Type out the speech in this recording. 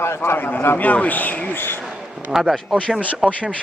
Fajne, no miałeś już. Adaś, 8, 8.